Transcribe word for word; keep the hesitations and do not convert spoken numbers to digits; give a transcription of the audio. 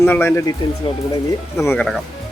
എന്നുള്ളതിന്റെ ഡീറ്റെയിൽസിലോട്ട് കൂടെ ഇനി നമുക്ക് കിടക്കാം.